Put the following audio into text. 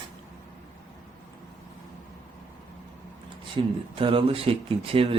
Şimdi taralı şeklin çevresi.